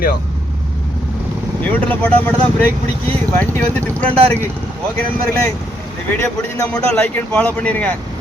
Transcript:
நியூட்ரலில் போட்டால் மட்டும் தான் பிரேக் பிடிக்கி. வண்டி வந்து டிஃப்ரெண்ட்டாக இருக்குது. ஓகே நண்பர்களே, இந்த வீடியோ பிடிச்சிருந்தா மட்டும் like and follow பண்ணிடுங்க.